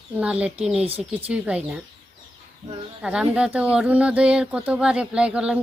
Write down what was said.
না লেট্রিন হয়েছে, কিছুই পাই না। আর আমরা তো অরুণোদয়ের কতবার অ্যাপ্লাই করলাম।